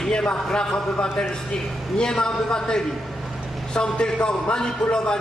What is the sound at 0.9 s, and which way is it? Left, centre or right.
Speech, left.